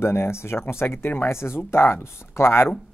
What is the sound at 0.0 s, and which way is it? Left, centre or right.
Speech, left.